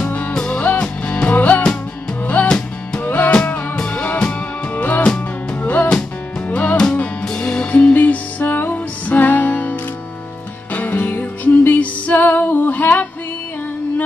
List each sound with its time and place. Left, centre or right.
0.3 s music: centre
0.6 s music: left
3.7 s music: centre
5.6 s music: left
7.9 s music: left